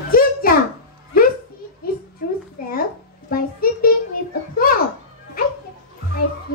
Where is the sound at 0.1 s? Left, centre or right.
Left.